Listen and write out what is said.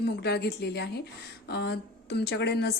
मूग डाळ घेतलेली आहे. तुमच्याकडे नसेल.